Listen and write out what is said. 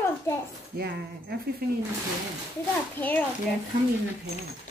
Of this. Yeah, everything in a pair. We got a pair of this. Come in a pair.